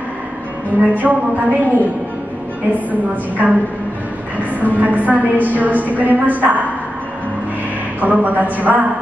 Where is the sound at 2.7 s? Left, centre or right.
Right.